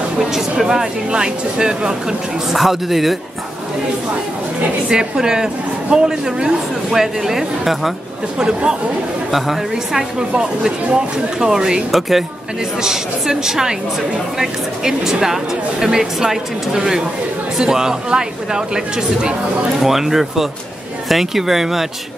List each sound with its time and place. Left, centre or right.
0.2 s speech: centre
2.5 s a woman's voice: centre
4.8 s speech: centre
9.3 s a woman's voice: centre
11.9 s a woman's voice: centre
19.8 s speech: centre